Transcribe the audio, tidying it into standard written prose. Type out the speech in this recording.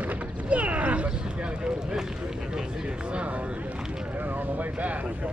But she's got to go to Michigan to go see her son. And on the way back.